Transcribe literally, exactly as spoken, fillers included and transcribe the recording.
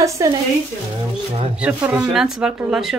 السنة. شوف الرمان تبارك الله، شوف.